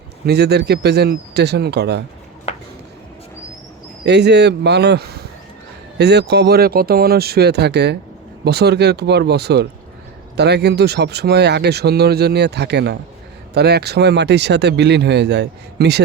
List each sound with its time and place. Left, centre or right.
0.3 s speech: right
2.5 s a sound: left
4.0 s speech: right